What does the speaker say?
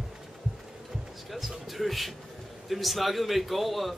Vi skal alle sammen dø. Det vi snakkede med i går, og.